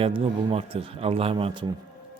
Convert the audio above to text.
Geldiğinde bulmaktır. Allah'a emanet olun.